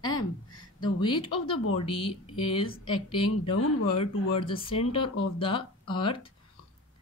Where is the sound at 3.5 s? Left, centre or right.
Left.